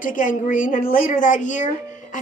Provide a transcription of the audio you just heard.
Gangrene, and later that year, at